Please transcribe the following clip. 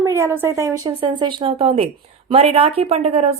మీడియాలో సైతం ఈ విషయం సెన్సేషన్ అవుతోంది. మరి రాఖీ పండుగ రోజు.